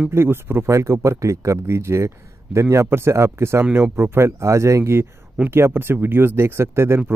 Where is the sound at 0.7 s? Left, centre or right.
Right.